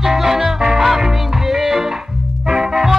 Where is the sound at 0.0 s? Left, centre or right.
Centre.